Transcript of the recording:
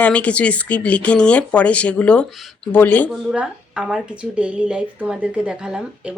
আমি কিছু স্ক্রিপ্ট লিখে নিয়ে পরে সেগুলো বলি। বন্ধুরা, আমার কিছু ডেইলি লাইফ তোমাদেরকে দেখালাম।